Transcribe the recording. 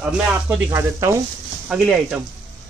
अब मैं आपको दिखा देता हूँ अगली आइटम।